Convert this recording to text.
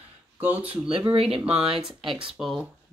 Go to Liberated Minds Expo.